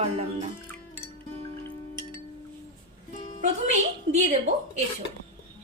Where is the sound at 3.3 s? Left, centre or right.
Right.